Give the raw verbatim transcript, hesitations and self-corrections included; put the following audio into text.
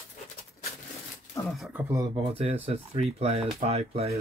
And I've got a couple of other boards here. It says three players, five players.